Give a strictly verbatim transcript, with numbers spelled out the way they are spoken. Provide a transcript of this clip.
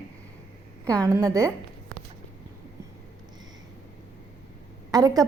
കാണുന്നത്. അര കപ്പ്.